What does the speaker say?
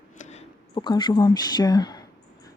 Покажу вам ще.